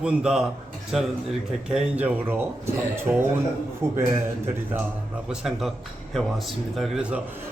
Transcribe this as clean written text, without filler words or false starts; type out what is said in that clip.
분 다 저는 이렇게 개인적으로 참 좋은 후배들이다라고 생각해 왔습니다. 그래서